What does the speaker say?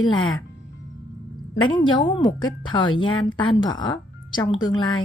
Là đánh dấu một cái thời gian tan vỡ trong tương lai.